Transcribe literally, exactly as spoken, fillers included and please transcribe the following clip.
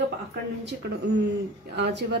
అక్కడ నుంచి ఇక్కడ ఆ చివరి.